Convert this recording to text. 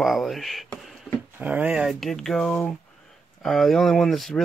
Polish. Alright, I did go, the only one that's really